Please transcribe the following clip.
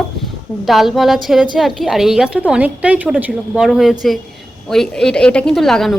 ডালপালা ছেড়েছে আর কি। আর এই গাছটা তো অনেকটাই ছোট ছিল, বড় হয়েছে। ওই এটা কিন্তু লাগানো।